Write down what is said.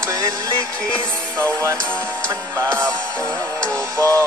ฝืนลิขิตสวรรค์มันบาปผู้บ่